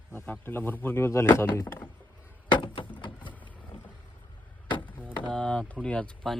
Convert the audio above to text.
आता काकडीला भरपूर दिवस झाले चालू आहे. आता थोडी आज पाणी.